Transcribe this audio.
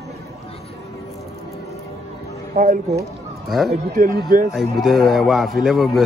Ah Elko. Ay butéel yu bees. Ay butéel, waaw, fii lépp.